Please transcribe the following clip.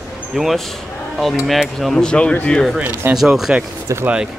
Jongens, al die merken zijn allemaal zo duur en zo gek tegelijk.